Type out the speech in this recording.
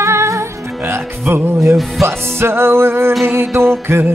Ek wil jou vashou in die donker.